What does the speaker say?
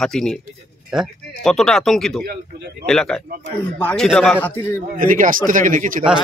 হাতি নিয়ে? হ্যাঁ, কতটা আতঙ্কিত এলাকায় চিতাবাঘ? এদিকে আসতে থাকে নাকি চিতাবাঘ?